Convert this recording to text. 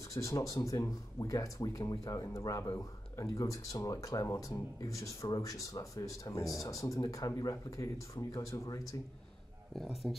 Because it's not something we get week in, week out in the Rabo. And you go to someone like Clermont and he was just ferocious for that first 10 minutes. Is that something that can be replicated from you guys over 80? Yeah, I think